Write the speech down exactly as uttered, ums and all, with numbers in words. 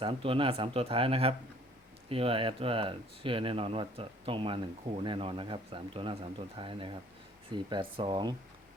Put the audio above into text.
สามตัวหน้าสามตัวท้ายนะครับ ที่ว่าแอดว่าเชื่อแน่นอนว่าจะต้องมาหนึ่งคู่แน่นอนนะครับสามตัวหน้าสามตัวท้ายนะครับสี่แปดสอง